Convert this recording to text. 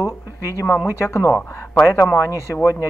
видимо, мыть окно. Поэтому они сегодня.